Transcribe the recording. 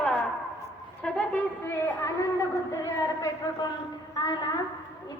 सदतीसवे आनंद बुद्ध विहार petrol pump आना.